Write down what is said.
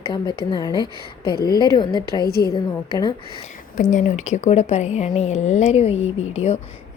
പറ്റുന്നതാണ്. അപ്പോൾ എല്ലാവരും ഒന്ന് ട്രൈ ചെയ്ത് നോക്കണം. അപ്പം ഞാൻ ഒരിക്കൽ കൂടെ പറയുകയാണ്, എല്ലാവരും ഈ വീഡിയോ